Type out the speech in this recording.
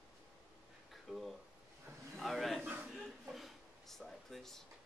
Cool. All right. Slide, please.